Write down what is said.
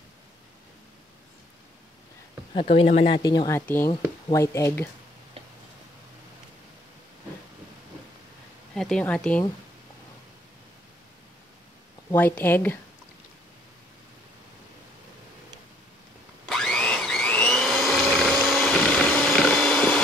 Gagawin naman natin yung ating white egg. Ito yung ating white egg.